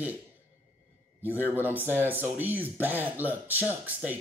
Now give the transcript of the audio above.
You hear what I'm saying? So these bad luck chucks, they